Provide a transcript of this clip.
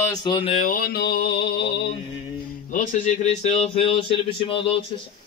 Των αιώνων. Δόξα σοι, Χριστέ ο Θεός, ήλπις ημών, δόξα σοι.